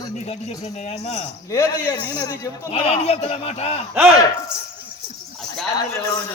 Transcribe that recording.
నీకు అడ్డు చెప్పాను అమ్మా. లేదయ్యా, నేను అది చెప్తున్నా. వాడు చెప్తాడన్నమాట. ఏయ్! ఆ ఛార్జీలు ఎవరు?